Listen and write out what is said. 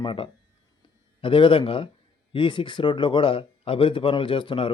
అన్నమాట. అదేవిధంగా E6 రోడ్లో కూడా అభివృద్ధి పనులు చేస్తున్నారు.